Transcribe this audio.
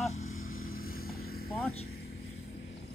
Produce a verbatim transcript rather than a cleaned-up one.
पाँच।